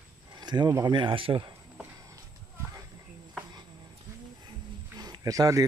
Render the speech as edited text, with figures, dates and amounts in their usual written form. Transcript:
Tingnan mo, baka may aso. Ito, dito.